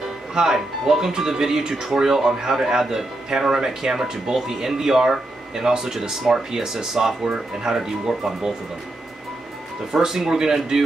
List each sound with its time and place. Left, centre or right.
0.3 s speech: centre
9.9 s speech: centre